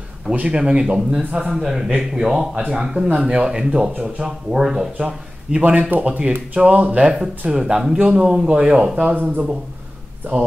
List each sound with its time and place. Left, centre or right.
0.3 s a man's voice: right
2.5 s a man's voice: right
5.6 s speech: right
7.5 s a man's voice: centre
8.0 s speech: right